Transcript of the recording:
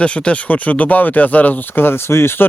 Те, що теж хочу додати, а зараз розказати свою історію.